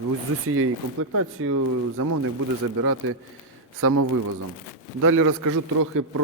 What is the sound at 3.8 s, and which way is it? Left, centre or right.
Speech, right.